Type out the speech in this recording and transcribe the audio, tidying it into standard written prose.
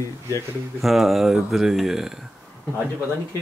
جیکٹ وی۔ ہاں، ایدھر ہی ہے۔ اج پتا نہیں۔